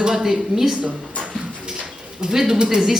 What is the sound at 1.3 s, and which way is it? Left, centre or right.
Bird, right.